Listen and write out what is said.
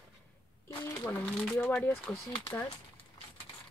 Y bueno, me envió varias cositas.